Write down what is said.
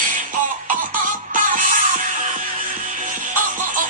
Oh, oh, oh, oh, oh, oh.